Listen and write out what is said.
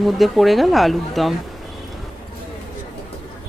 মধ্যে পড়ে গেল আলুর দম।